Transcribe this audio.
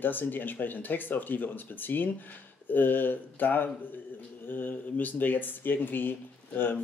Das sind die entsprechenden Texte, auf die wir uns beziehen. Da müssen wir jetzt irgendwie